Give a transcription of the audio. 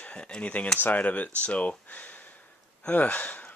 Anything inside of it, so.